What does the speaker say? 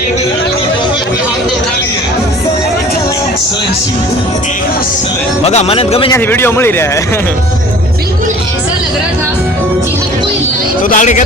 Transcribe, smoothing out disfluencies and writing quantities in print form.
બગા, મને તો ગમે ત્યાંથી વિડીયો મળી રહે. बिल्कुल ऐसा लग रहा था कि हम कोई लाइव તો આગળ.